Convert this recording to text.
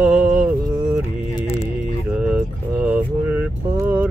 가을이라 가을.